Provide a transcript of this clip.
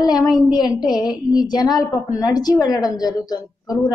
ఏమైంది అంటే ఈ జనాలు పాపం నడిచి వెళ్ళడం జరుగుతుంది. పొరుగు.